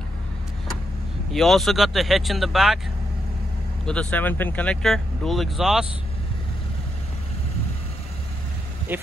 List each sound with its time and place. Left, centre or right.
1.3 s speech: centre
3.8 s speech: centre
8.9 s speech: centre